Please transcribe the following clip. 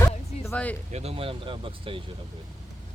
Давай. Я думаю, нам треба бекстейджі робити.